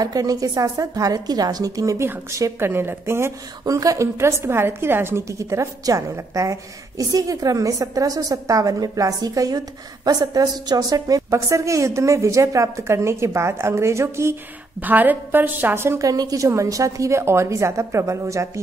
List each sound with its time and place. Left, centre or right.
0.0 s a woman's voice: right
2.0 s a woman's voice: right
3.6 s a woman's voice: right
14.3 s a woman's voice: right
16.1 s a woman's voice: right